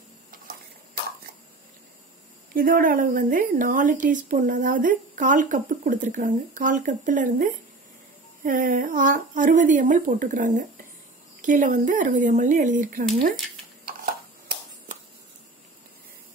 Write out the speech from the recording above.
இதோட அளவு வந்து 4 டீஸ்பூன், அதாவது கால் கப்பு கொடுத்துருக்குறாங்க. கால் கப்பில் இருந்து 60 ml போட்டுருக்குறாங்க. கீழே வந்து 60 mlனு எழுதியிருக்கிறாங்க.